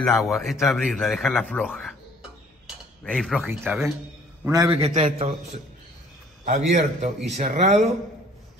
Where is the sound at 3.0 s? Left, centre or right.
Centre; by 7.9 s right.